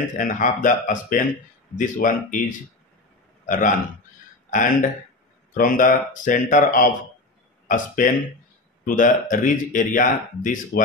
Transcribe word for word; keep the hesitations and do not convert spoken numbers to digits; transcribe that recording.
And half the span this one is run, and from the center of span to the ridge area this one.